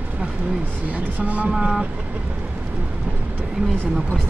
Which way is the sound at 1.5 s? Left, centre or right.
Centre.